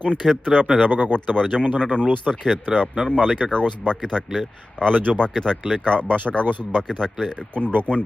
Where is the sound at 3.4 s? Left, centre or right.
Left.